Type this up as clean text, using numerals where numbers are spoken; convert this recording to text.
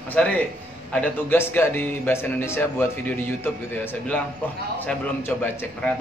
Mas Ari, ada tugas gak di bahasa Indonesia buat video di YouTube gitu ya? Saya bilang, oh saya belum coba cek. Ternyata